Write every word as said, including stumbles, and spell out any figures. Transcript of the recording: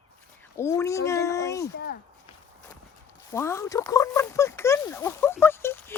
โอ้นี่ไง Golden oyster. ว้าว ทุกคนมันเพิ่งขึ้น โอ้ย